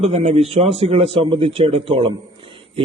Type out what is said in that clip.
തന്നെ വിശ്വാസികളെ സംബന്ധിച്ചിടത്തോളം.